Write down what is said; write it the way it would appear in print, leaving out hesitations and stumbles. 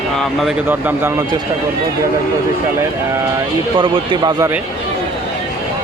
আপনাদেরকে দরদাম জানানোর চেষ্টা করব 2025 সালের ঈদ পরবর্তী বাজারে।